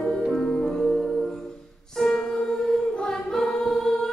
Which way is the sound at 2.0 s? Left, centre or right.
Centre.